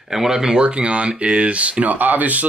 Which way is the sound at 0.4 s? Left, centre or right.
Right.